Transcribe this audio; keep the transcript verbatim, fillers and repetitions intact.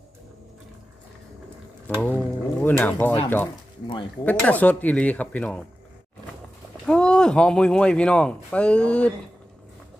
โอ้น้ำพอเจาะ หน่อย เป็นตาสดอีหลีครับพี่น้อง โอ้ยหอมห่วยๆพี่น้องปื๊ด